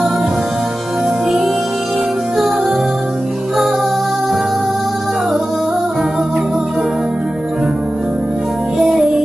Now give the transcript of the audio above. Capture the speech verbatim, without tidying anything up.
Seems so small. Yeah.